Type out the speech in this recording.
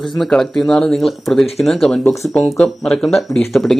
നിന്ന് കളക്ട് ചെയ്യുന്നതാണ് നിങ്ങൾ പ്രതീക്ഷിക്കുന്നത്? കമന്റ് ബോക്സിൽ പങ്കുവെക്കാൻ മറക്കണ്ട. വീഡിയോ ഇഷ്ടപ്പെട്ടെങ്കിൽ.